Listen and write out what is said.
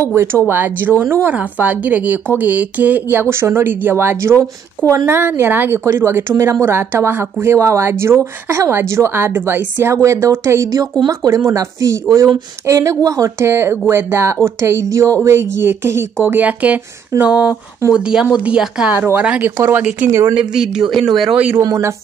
Ũgwĩtwo Wanjirũ nĩwe ũrabangire gĩko gĩkĩ gĩa gũconorithia Wanjirũ, kuona nĩ aragĩkorirwo agĩtũmĩra mũrata wa hakuhĩ wa Wanjirũ ahe Wanjirũ advice ya gwetha ũteithio kuma kũrĩ mũnabii ũyũ, ĩ nĩguo ahote gwetha ũteithio wĩgiĩ kĩhiko gĩake. No mũthia mũthia Karo aragĩkorwo agĩkinyĩrwo nĩ video ĩno ĩroirwo mũnabii.